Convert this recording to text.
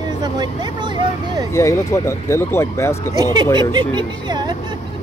I'm like, they really are big. Yeah, he looks like they look like basketball player shoes. Yeah.